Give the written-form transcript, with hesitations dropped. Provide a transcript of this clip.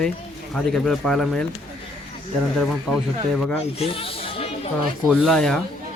हा देखील आपल्याला पाहायला मिळेल. त्यानंतर आपण पाहू शकतो, बघा इथे कोल्हा या.